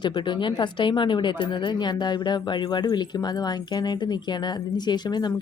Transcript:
ഇഷ്ടപ്പെട്ടു. ഞാൻ ഫസ്റ്റ് ടൈമാണ് ഇവിടെ എത്തുന്നത്. ഞാൻ ദാ ഇവിടെ വഴിപാട് വിളിക്കും, അത് വാങ്ങിക്കാനായിട്ട് നിൽക്കുകയാണ്. അതിന് ശേഷമേ നമുക്ക്.